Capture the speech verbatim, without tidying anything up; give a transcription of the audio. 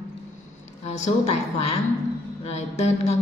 à, số tài khoản, rồi tên ngân.